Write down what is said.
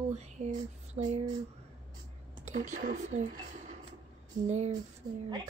Hair flare, take hair flare, nair flare.